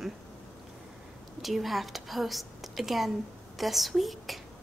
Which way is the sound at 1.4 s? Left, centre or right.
Centre.